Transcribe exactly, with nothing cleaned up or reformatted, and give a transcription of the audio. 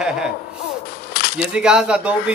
Jessica has a Dolby.